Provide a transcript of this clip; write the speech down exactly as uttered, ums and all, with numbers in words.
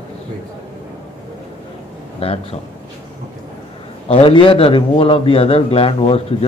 That's all. Earlier, the removal of the other gland was to just